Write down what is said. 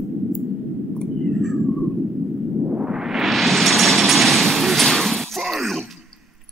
Mission failed!